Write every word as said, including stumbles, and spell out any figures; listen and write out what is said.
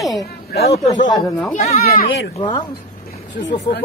É, pessoal. Casa não? Rio de Janeiro. Vamos. Se o senhor for.